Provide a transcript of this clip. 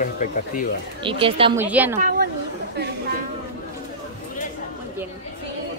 Expectativas. Y que está muy lleno. Está bonito, pero está muy lleno.